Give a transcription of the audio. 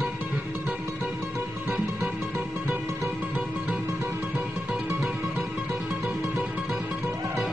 (no speech)